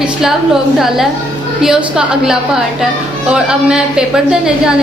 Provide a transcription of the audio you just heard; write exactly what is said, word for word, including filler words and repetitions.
पिछला व्लॉग डाला है, ये उसका अगला पार्ट है। और अब मैं पेपर देने जाने।